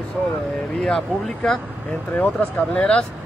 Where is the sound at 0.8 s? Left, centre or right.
Centre.